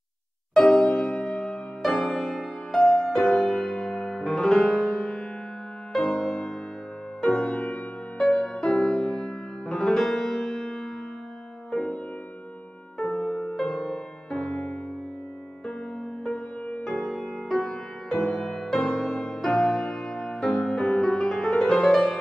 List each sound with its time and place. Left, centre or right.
0.6 s music: centre
0.9 s music: left
13.0 s music: centre
16.8 s music: centre